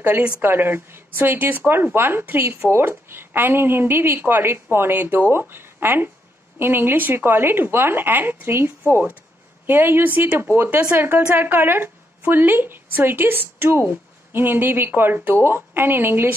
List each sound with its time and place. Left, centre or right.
0.4 s speech: right
8.8 s speech: right